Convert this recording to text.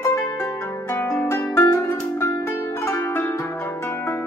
(no speech)